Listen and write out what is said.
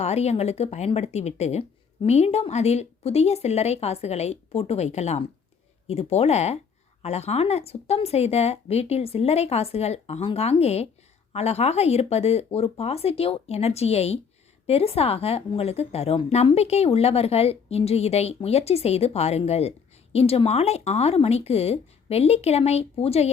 காரியங்களுக்கு பயன்படுத்திவிட்டு மீண்டும் அதில் புதிய சில்லறை காசுகளை போட்டு வைக்கலாம். இதுபோல அழகான சுத்தம் செய்த வீட்டில் சில்லறை காசுகள் ஆங்காங்கே அழகாக இருப்பது ஒரு பாசிட்டிவ் எனர்ஜியை பெருசாக உங்களுக்கு தரும். நம்பிக்கை உள்ளவர்கள் இன்று இதை முயற்சி செய்து பாருங்கள். இன்று மாலை 6 மணிக்கு வெள்ளிக்கிழமை பூஜையை.